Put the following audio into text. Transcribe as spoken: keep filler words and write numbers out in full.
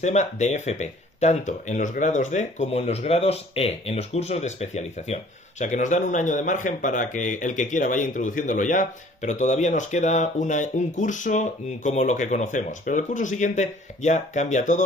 De F P, tanto en los grados D como en los grados E, en los cursos de especialización. O sea que nos dan un año de margen para que el que quiera vaya introduciéndolo ya, pero todavía nos queda una, un curso como lo que conocemos. Pero el curso siguiente ya cambia todo.